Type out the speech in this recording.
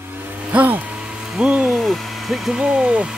Ha, wu, thik thubo.